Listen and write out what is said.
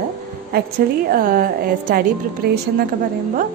Actually study preparation എന്നൊക്കെ പറയുമ്പോൾ.